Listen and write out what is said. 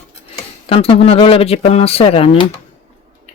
Tam znowu na dole będzie pełno sera, nie?